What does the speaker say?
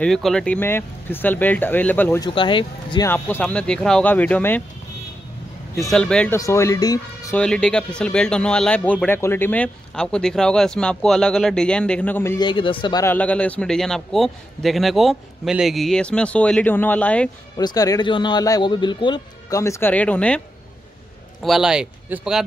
Heavy quality में फिसल belt available हो चुका है। जी हाँ, आपको सामने दिख रहा होगा वीडियो में फिसल बेल्ट 100 LED का फिसल बेल्ट होने वाला है। बहुत बढ़िया क्वालिटी में आपको दिख रहा होगा। इसमें आपको अलग अलग डिजाइन देखने को मिल जाएगी, 10 से 12 अलग अलग इसमें डिजाइन आपको देखने को मिलेगी। ये इसमें 100 LED होने वाला है और इसका रेट जो होने वाला है वो भी बिल्कुल कम इसका रेट होने वाला है। इस प्रकार।